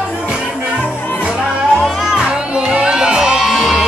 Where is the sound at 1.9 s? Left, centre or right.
Centre.